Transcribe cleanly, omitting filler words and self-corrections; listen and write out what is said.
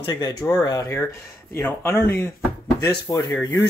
Take that drawer out here, you know, underneath this wood here,